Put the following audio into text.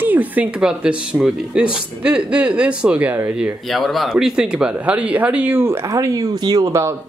What do you think about this smoothie? This little guy right here. Yeah, what about it? What do you think about it? How do you feel about